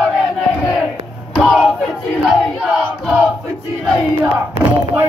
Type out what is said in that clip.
Nei e. Ko Whitireia, ko Whitireia, ko wai.